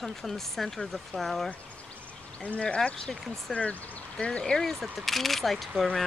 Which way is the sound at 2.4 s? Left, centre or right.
Left.